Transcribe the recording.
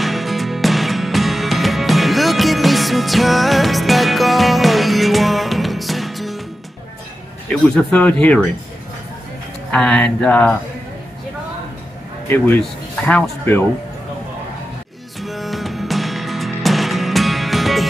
Look at me sometimes like all you want to do. It was the third hearing, and it was House Bill.